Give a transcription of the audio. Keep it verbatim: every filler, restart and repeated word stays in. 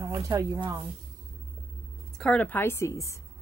don't want to tell you wrong. It's card of Pisces.